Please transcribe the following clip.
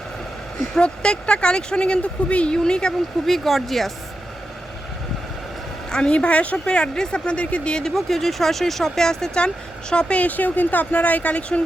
প্রত্যেকটা কালেকশনই কিন্তু খুবই ইউনিক এবং খুবই গর্জিয়াস। আমি ভাইয়ের শপের অ্যাড্রেস আপনাদেরকে দিয়ে দিব। কেউ যদি সরাসরি শপে আসতে চান, শপে এসেও কিন্তু আপনারা এই কালেকশন।